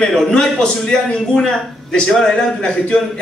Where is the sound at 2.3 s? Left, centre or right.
Left.